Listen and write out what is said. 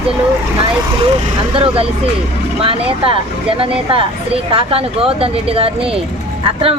ప్రజలు, నాయకులు అందరూ కలిసి మా నేత, జననేత శ్రీ కాకాని గోవర్ధన్ రెడ్డి గారిని అక్రమ